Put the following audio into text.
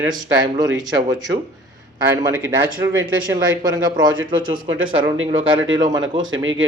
Minutes టైంలో reach అవ్వచ్చు. And మనకి natural ventilation light పరంగా ప్రాజెక్ట్లో చూసుకుంటే సరౌండింగ్ లొకాలిటీలో మనకు సెమీ.